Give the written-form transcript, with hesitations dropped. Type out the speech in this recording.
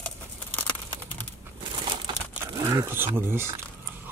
Let me put some of this.